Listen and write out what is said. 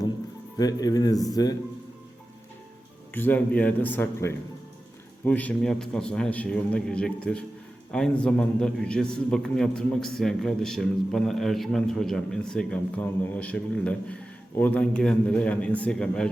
Ve evinizde güzel bir yerde saklayın. Bu işlemi yaptıktan sonra her şey yoluna girecektir. Aynı zamanda ücretsiz bakım yaptırmak isteyen kardeşlerimiz bana Ercüment Hocam Instagram kanalına ulaşabilirler. Oradan gelenlere, yani Instagram.